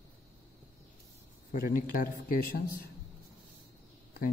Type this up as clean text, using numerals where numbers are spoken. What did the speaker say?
For any clarifications,